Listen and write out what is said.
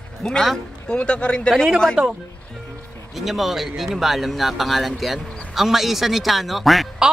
Bumili. Pumunta ka rin. Kanino ba to? Di niyo ba alam na pangalan ko yan? Ang maisa ni Chano.